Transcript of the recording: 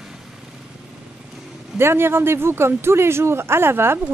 Dernier rendez-vous comme tous les jours à Lavabre.